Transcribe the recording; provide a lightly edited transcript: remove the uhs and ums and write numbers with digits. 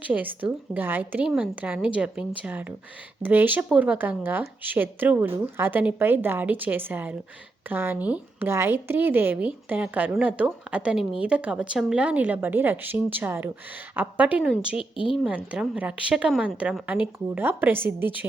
చేస్తూ గాయత్రి మంత్రాన్ని జపించాడు. ద్వేషపూర్వకంగా శత్రువులు అతనిపై దాడి చేశారు. కానీ గాయత్రీదేవి తన కరుణతో అతని మీద కవచంలా నిలబడి రక్షించారు. అప్పటి నుంచి ఈ మంత్రం రక్షక మంత్రం అని కూడా ప్రసిద్ధి.